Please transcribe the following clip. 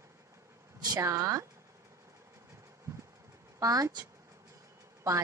4, 5, 5।